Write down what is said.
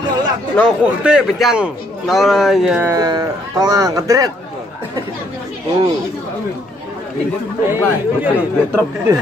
'Nâu quốc tế pơchăng, 'nâu công an kơdrĕt. Trăp dêh.